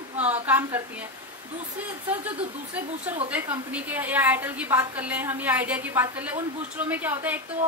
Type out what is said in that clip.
काम करती हैं। दूसरे सर जो दूसरे बूस्टर होते हैं कंपनी के, या एयरटेल की बात कर लें हम या आइडिया की बात कर लें, उन बूस्टरों में क्या होता है, एक तो वो